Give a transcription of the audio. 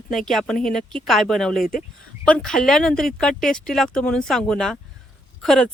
नाही की आपण हे नक्की काय बनवलं ते, पण खाल्ल्यानंतर इतका टेस्टी लागतो म्हणून सांगू ना, खरंच.